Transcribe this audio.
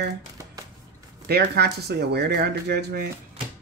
They are consciously aware they're under judgment.